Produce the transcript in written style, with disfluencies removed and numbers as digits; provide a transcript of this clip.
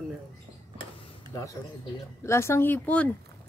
Lasang iba yan. Lasang hipon.